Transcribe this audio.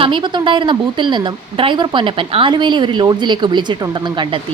സമീപത്തുണ്ടായിരുന്ന ബൂത്തിൽ നിന്നും ഡ്രൈവർ പൊന്നപ്പൻ ആലുവയിലെ ഒരു ലോഡ്ജിലേക്ക് വിളിച്ചിട്ടുണ്ടെന്നും കണ്ടെത്തി.